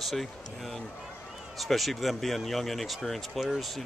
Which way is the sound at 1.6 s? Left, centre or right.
Centre.